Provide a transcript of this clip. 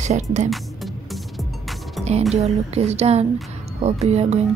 Set them, and your look is done. Hope you are going